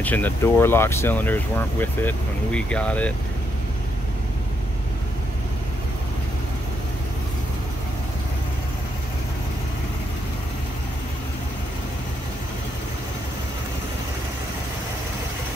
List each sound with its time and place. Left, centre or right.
0.0 s speech: centre